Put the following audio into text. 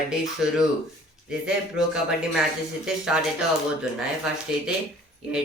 కబడ్డీ షురు అయితే pro kabaddi matches అయితే start అయితే అవబోతున్నాయి. ఫస్ట్ అయితే.